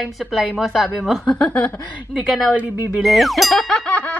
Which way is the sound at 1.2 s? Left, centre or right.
Centre.